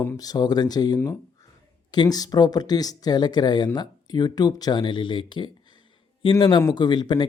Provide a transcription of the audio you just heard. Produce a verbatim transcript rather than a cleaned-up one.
സ്വാഗതം ചെയ്യുന്നു Kings properties Chelakkara എന്ന യൂട്യൂബ് ചാനലിലേക്ക്. ഇന്ന് നമുക്ക് വിൽപ്പന.